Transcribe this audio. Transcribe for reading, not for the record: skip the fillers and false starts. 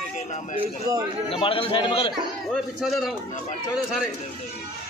बाहर साइड में कर। ओए पीछे हो जा, पीछे हो जा सारे।